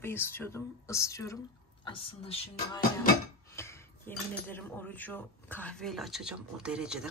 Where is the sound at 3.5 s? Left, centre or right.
Centre.